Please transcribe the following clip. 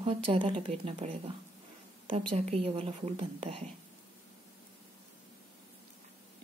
बहुत ज़्यादा लपेटना पड़ेगा, तब जाके ये वाला फूल बनता है।